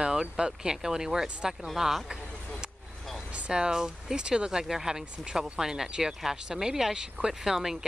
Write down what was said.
Mode. Boat can't go anywhere. It's stuck in a lock. So these two look like they're having some trouble finding that geocache. So maybe I should quit filming,